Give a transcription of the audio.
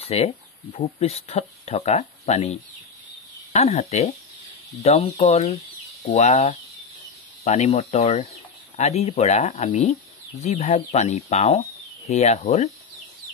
হৈছে ভূপৃষ্ঠত থকা পানী। আনহাতে দমকল, কুঁৱা, পানী মটৰ আদিৰ পৰা আমি যিভাগ পানী পাওঁ, সেয়া হ'ল।